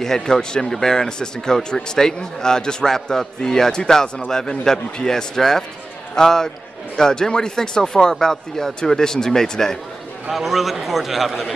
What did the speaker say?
Head coach Jim Gabarra and assistant coach Rick Staten just wrapped up the 2011 WPS draft. Jim, what do you think so far about the two additions you made today? We're really looking forward to having them in.